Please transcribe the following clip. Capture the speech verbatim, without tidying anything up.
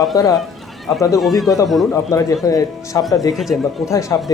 আপনারা আপনাদের অভিজ্ঞতা বলুন, আপনারা যেখানে সাপটা দেখেছেন বা কোথায় সাপ।